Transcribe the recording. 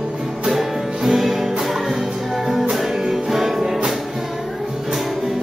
จะเคียงข้างเธอไม่ทอด